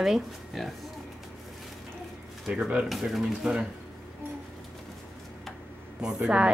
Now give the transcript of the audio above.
Heavy? Yeah. Bigger, better. Bigger means better. More bigger, more.